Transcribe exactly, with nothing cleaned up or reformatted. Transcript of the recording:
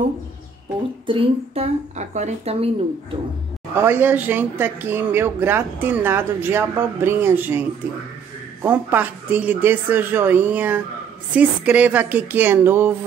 Por trinta a quarenta minutos. Olha, gente, aqui meu gratinado de abobrinha, gente. Compartilhe, dê seu joinha, se inscreva aqui que é novo.